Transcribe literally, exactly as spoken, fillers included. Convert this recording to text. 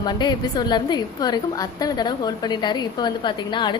Monday எபிசோட்ல இருந்து இப்போ வரைக்கும் அத்தனை தடவை ஹோல்ட் பண்ணிட்டாரு. இப்போ வந்து பாத்தீங்கன்னா அடுத்த.